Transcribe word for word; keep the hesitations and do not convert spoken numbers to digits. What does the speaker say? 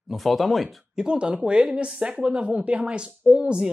Não falta muito. E contando com ele, nesse século ainda vão ter mais onze.